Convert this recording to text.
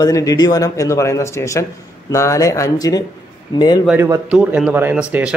ഡിഡിവനം എന്ന് പറയുന്ന സ്റ്റേഷൻ, 4:05 മേൽമരുവത്തൂർ എന്ന് പറയുന്ന സ്റ്റേഷൻ.